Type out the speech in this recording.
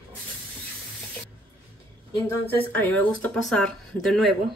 Y entonces a mí me gusta pasar de nuevo.